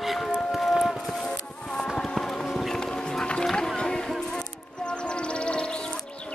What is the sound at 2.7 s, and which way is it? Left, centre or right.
Music, centre.